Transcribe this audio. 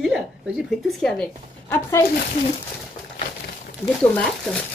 J'ai pris tout ce qu'il y avait. Après, j'ai pris des tomates.